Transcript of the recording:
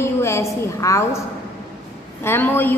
U S E house, M O U.